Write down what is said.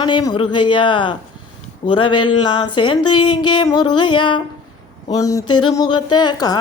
முருகையா, உறவெல்லாம் சேர்ந்து இங்கே முருகையா, உன் திருமுகத்தை.